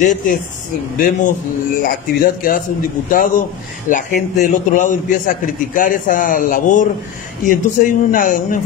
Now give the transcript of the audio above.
Vemos la actividad que hace un diputado, la gente del otro lado empieza a criticar esa labor y entonces hay un